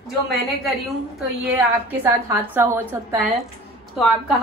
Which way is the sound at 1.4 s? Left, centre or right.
Centre.